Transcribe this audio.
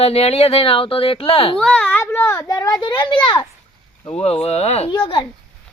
નેળીએ થઈને આવતો હતો એટલે. ઉવ્વ, આ પેલો દરવાજો રે મિલા. ઉવ્વ ઉવ્વ. ઈયો કર.